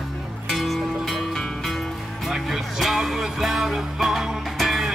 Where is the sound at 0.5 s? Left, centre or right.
Centre.